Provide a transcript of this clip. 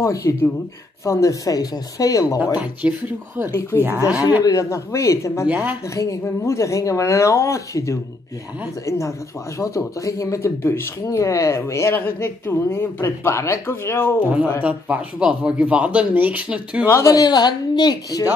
Oortje doen van de VVV-Lloyd. Dat had je vroeger. Ik weet niet of jullie dat nog weten, maar dan ging ik met mijn moeder gingen we een oortje doen. Ja. Nou, dat was wat hoor. Dan ging je met de bus, ging je ergens naartoe, in een pretpark of zo. Dat was wat, want je hadden niks natuurlijk. We hadden helemaal niks. En